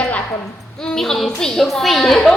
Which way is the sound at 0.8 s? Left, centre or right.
Centre.